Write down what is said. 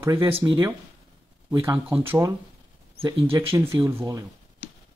Previous video, we can control the injection fuel volume.